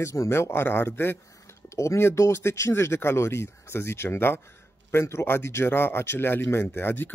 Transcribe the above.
Organismul meu ar arde 1250 de calorii, să zicem, da? Pentru a digera acele alimente. Adică